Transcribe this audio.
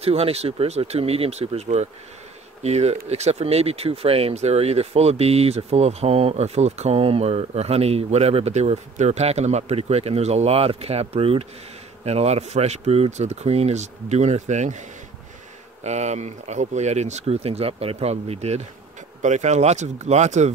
Two honey supers or two medium supers were either, except for maybe two frames, they were either full of bees or full of home or full of comb or honey, whatever. But they were packing them up pretty quick, and there was a lot of capped brood and a lot of fresh brood. So the queen is doing her thing. Hopefully I didn't screw things up, but I probably did. But I found lots of